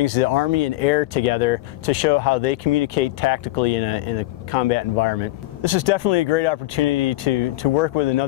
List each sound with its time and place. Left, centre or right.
0.0 s speech: left